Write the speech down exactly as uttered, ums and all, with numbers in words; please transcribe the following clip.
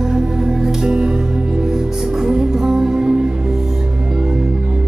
Qui secoue les branches.